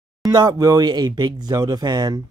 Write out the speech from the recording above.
I'm not really a big Zelda fan.